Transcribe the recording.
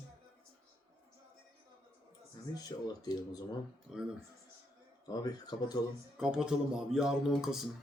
İnşallah diyelim o zaman. Aynen. Abi kapatalım. Kapatalım abi. Yarın 10 Kasım.